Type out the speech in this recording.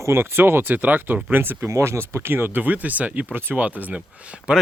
Рахунок цього цей трактор, в принципі, можна спокійно дивитися і працювати з ним.